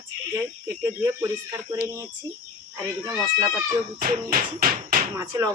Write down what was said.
যে কেটে ধুয়ে পরিষ্কার করে নিয়েছি, আর এদিকে মশলাপাতিও গুছিয়ে নিয়েছি। মাছে লবণ।